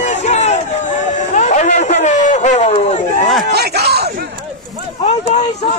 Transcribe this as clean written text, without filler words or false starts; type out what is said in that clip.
Haydi.